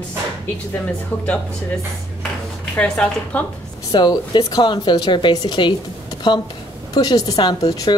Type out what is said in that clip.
Each of them is hooked up to this peristaltic pump. So this column filter, basically, the pump pushes the sample through.